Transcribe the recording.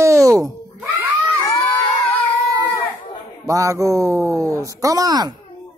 Bagus. Komar.